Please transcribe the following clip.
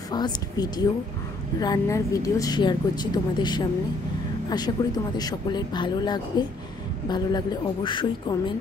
First video, রান্নার video share করছি তোমাদের সামনে। আশা করি তোমাদের সকলের ভালো লাগবে। ভালো লাগলে অবশ্যই কমেন্ট।